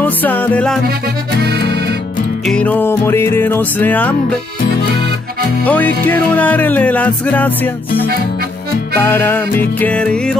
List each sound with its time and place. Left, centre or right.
0.0 s music: centre
1.4 s accordion: right
2.4 s music: centre
5.6 s music: centre
9.0 s music: centre